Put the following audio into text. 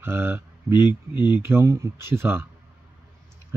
미경치사.